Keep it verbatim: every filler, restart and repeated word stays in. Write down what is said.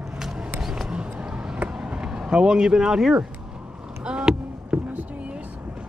How long you been out here? Um, almost three years.